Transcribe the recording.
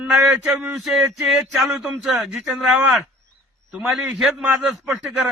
याच्या विषयाचे चालू आहे तुमचं. जितेंद्र आव्हाड, तुम्हाला हेच माझं स्पष्टीकरण.